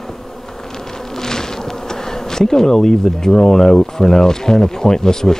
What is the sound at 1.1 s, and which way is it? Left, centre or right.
Bee, centre.